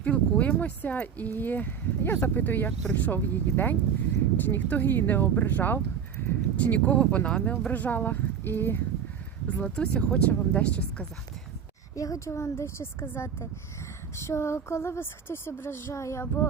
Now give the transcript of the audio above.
Спілкуємося, і я запитую, як пройшов її день, чи ніхто її не ображав, чи нікого вона не ображала. І Златуся хоче вам дещо сказати. Я хочу вам дещо сказати, що коли вас хтось ображає або